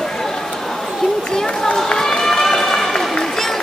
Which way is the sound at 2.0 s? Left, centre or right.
Centre.